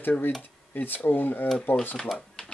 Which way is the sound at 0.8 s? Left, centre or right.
Left.